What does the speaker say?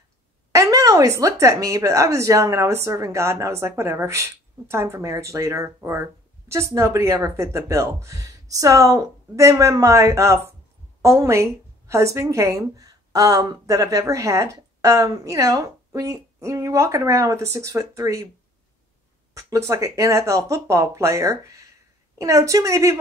And men always looked at me, but I was young and I was serving God and I was like, whatever, time for marriage later, or just nobody ever fit the bill. So then when my only husband came that I've ever had, you know, when you're walking around with a 6'3", looks like an NFL football player, you know, too many people